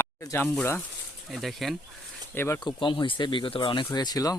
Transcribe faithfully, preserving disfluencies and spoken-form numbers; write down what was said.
জাম্বুরা, এই দেখেন, এবার খুব কম হয়েছে, বিগতবার অনেক হয়েছিল।